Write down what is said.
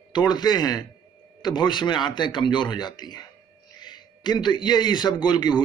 तोड़ते हैं तो भविष्य में आंतें कमज़ोर हो जाती हैं। किंतु ये इसबगोल की।